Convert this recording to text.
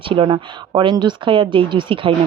ছিল না। Orange juice খাই আর যেই জুসই খাই না।